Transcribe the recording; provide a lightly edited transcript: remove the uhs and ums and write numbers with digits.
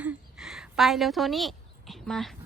ไปเร็วโทนี่ มา